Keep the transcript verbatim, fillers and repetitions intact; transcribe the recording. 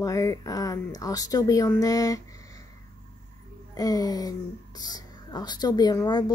Um, I'll still be on there, and I'll still be on Roblox.